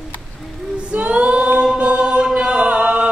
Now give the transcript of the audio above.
Zobona.